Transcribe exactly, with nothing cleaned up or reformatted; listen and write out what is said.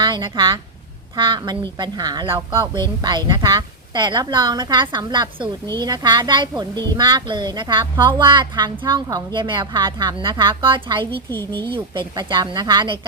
นะคะ ถ้ามันมีปัญหาเราก็เว้นไปนะคะ แต่รับรองนะคะสำหรับสูตรนี้นะคะได้ผลดีมากเลยนะคะ เพราะว่าทางช่องของยายแมวพาทำนะคะ ก็ใช้วิธีนี้อยู่เป็นประจำนะคะใน